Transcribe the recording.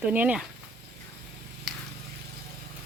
ตัวนี้เนี่ย